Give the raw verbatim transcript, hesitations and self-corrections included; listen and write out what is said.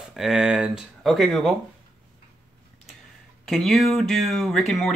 And okay, Google, can you do Rick and Morty?